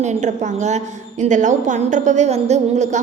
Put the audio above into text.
நின்றுப்பாங்க. இந்த லவ் பண்ணுறப்பவே வந்து உங்களுக்காக.